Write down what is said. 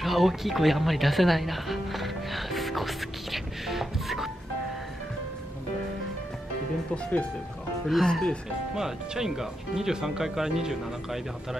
大きい声あんまり出せないな。すごすぎる。すごい。イベントスペースというかフリースペース、まあ社員が23階から27階で働